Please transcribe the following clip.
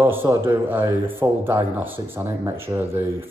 Also do a full diagnostics on it, make sure the